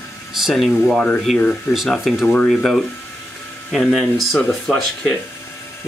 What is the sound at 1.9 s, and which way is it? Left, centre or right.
Speech, centre.